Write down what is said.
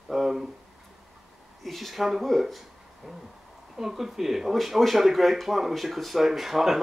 It's just kind of worked. Well, good for you. I wish I had a great plan. I wish I could say it was part of